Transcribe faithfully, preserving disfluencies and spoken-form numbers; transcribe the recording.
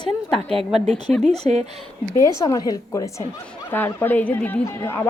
তাকে একবার দেখিয়ে দিই, সে বেশ আমার হেল্প করেছেন। তারপরে এই যে দিদি আবার।